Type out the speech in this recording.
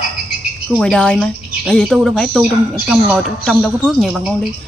Của ngoài đời mà. Tại vì tu đâu phải tu trong ngồi trong đâu có phước nhiều bằng con đi.